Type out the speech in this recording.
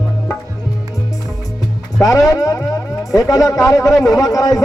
कारण एखादा कार्यक्रम उभा करायचा.